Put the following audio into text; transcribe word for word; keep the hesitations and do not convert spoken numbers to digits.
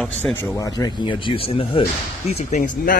Central while drinking your juice in the hood. These are things not